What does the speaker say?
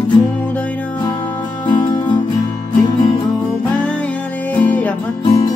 छुँदैन तिम्रो मायाले।